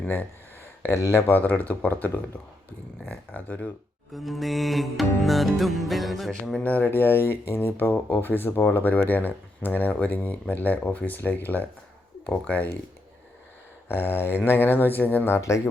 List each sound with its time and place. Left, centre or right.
0.8 s speech: left
1.3 s speech: left
4.1 s music: centre
6.6 s speech: left
13.8 s speech: left
15.4 s speech: left